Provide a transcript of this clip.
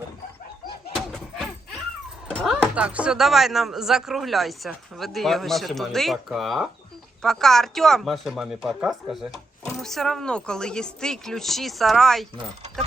Так, все, давай нам закругляйся. Веди його ще Маші мамі туди. Пока. Пока, Артем. Маші мамі пока, скажи. Йому все одно, коли є ти, ключі, сарай. На.